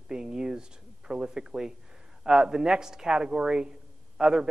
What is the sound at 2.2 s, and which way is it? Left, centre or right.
A man's voice, centre.